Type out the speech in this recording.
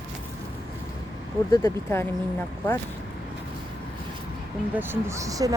Burada da bir tane minnak var. Bunu da şimdi şişeler.